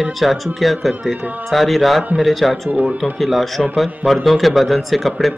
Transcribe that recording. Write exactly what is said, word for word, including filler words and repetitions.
मेरे चाचू क्या करते थे? सारी रात मेरे चाचू औरतों की लाशों पर मर्दों के बदन से कपड़े।